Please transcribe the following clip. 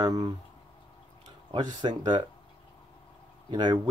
I just think that, you know,